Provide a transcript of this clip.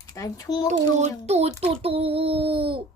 난 총목형이야. 또, 또, 또, 또.